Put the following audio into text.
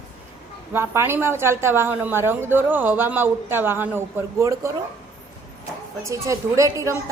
પાણીમાં ચાલતા વાહનોમાં રંગ દોરો. હવામાં ઉડતા વાહનો ઉપર ગોળ કરો. પછી છે ધૂળેટી રમતા.